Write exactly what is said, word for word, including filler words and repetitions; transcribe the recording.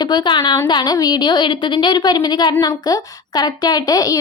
പോയി കാണാവുന്നതാണ്. വീഡിയോ എടുത്തതിന്റെ ഒരു പരിമിതി കാരണം നമുക്ക് കറക്റ്റായിട്ട് ഈ.